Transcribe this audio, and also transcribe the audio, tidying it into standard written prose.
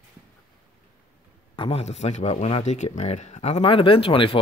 I'm gonna have to think about when I did get married. I might have been 24.